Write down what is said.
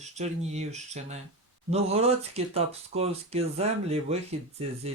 Чернігівщини. Новгородські та Псковські землі вихідці зі